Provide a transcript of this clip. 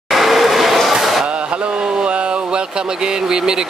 Hello, welcome again. We meet again.